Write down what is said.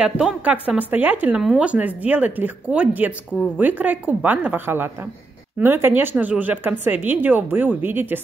О том, как самостоятельно можно сделать легко детскую выкройку банного халата. Ну и, конечно же, уже в конце видео вы увидите.